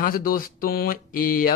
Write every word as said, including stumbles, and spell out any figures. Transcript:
से दोस्तों ए।